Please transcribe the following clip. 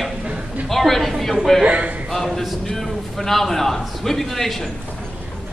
Already be aware of this new phenomenon sweeping the nation.